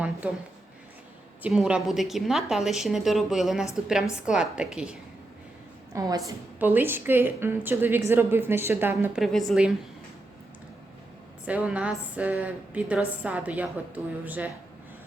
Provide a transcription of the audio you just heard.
Тімура буде кімната, але ще не доробили. У нас тут прям склад такий. Ось, полички чоловік зробив нещодавно, привезли. Це у нас під розсаду я готую вже.